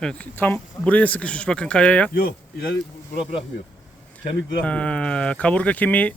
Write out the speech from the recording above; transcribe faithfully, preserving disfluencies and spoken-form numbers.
Evet, tam buraya sıkışmış bakın kayaya. Yok, ileri bura bırakmıyor. Kemik bırakmıyor. Ee, kaburga kemiği.